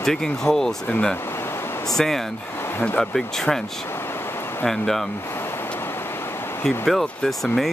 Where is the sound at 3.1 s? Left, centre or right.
Centre.